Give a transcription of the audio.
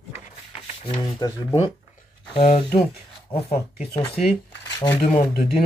Ça c'est bon. Donc, enfin, question C, on demande de dénommer.